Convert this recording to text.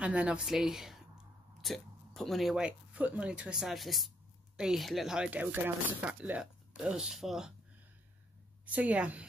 And then obviously to put money away, put money to aside for this little holiday we're going to have us for. So yeah.